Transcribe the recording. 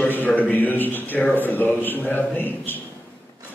Are to be used to care for those who have needs.